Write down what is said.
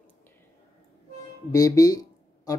Baby.